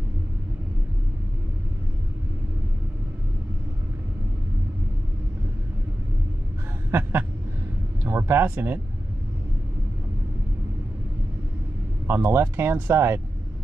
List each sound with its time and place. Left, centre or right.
6.9 s a sound: right
8.0 s speech: right
12.1 s speech: right